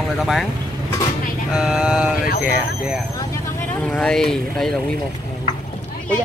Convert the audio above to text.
Người ta bán. Đây chè. Đây là nguyên một.